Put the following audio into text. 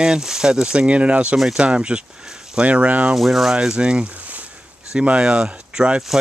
And had this thing in and out so many times, just playing around, winterizing. See my drive pipe?